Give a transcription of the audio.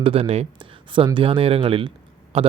തന്നെ സന്ധ്യാനേരങ്ങളിൽ.